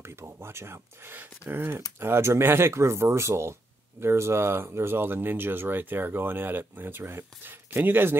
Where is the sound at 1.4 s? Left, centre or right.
Left.